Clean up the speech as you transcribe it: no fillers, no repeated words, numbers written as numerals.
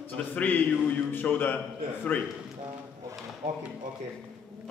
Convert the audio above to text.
So the three, you show the three. Okay.